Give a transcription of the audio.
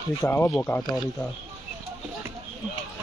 你教我无教到，你教。